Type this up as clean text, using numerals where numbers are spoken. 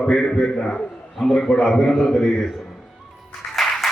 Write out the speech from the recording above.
పేరు పేరున అందరికి కూడా అభినందనలు తెలియజేస్తున్నాను.